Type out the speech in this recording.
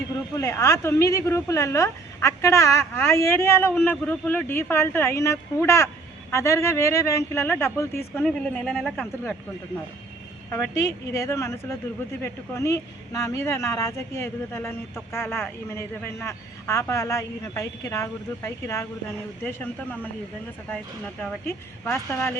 గ్రూపులే. ఆ 9 గ్రూపులలో అక్కడ ఆ ఏరియాలో ఉన్న గ్రూపులు డిఫాల్ట్ అయినా కూడా అదర్గా వేరే బ్యాంకులలో డబ్బులు తీసుకొని వీళ్ళు నెల నెల కంతులు కట్టుకుంటున్నారు. కాబట్టి ఇదేదో మనసులో దుర్బుద్ధి పెట్టుకొని నా మీద నా రాజకీయ ఎదుగుదలని తొక్కాలా, ఈమెను ఏదేమైనా ఆపాలా, ఈమె బయటికి రాకూడదు, పైకి రాకూడదు అనే ఉద్దేశంతో మమ్మల్ని ఈ విధంగా సతాయిస్తున్నారు. కాబట్టి వాస్తవాలు.